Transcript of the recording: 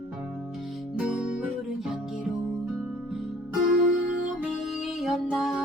눈물은 향기로운 꿈이었나.